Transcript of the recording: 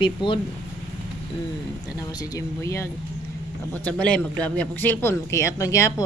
Pod. Tanawa si Jim Buyag. Abot sa balay magduha gyapon cellphone, makiat man gyapon.